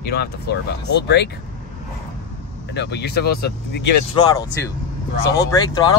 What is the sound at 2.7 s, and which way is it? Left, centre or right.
Speech, left.